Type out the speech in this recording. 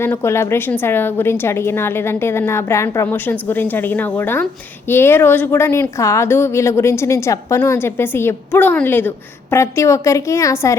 ఏదైనా కొలాబరేషన్స్ గురించి అడిగినా, లేదంటే ఏదైనా బ్రాండ్ ప్రమోషన్స్ గురించి అడిగినా కూడా ఏ రోజు కూడా నేను కాదు, వీళ్ళ గురించి నేను చెప్పను అని చెప్పేసి ఎప్పుడూ అనలేదు. ప్రతి ఒక్కరికి సరే.